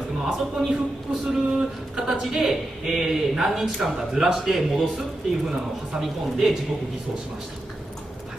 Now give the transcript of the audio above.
けど、あそこにフックする形で、何日間かずらして戻すっていう風なのを挟み込んで時刻偽装しました。